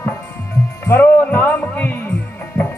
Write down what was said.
करो नाम की।